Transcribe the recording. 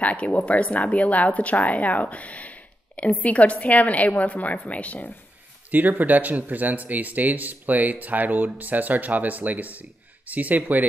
Packet will first not be allowed to try out. And see Coach Tam and A1 for more information. Theater Production presents a stage play titled Cesar Chavez Legacy. Si Se Puede.